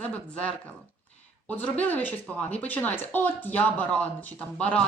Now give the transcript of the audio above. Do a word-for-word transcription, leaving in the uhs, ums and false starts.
Себе в дзеркало. От зробили ви щось погане, і починається: от я баран, чи там баран.